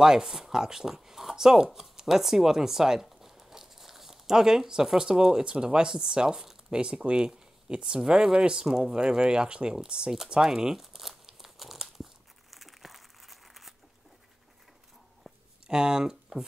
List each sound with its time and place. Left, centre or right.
0.0 s speech: centre
10.3 s crumpling: centre
15.6 s speech: centre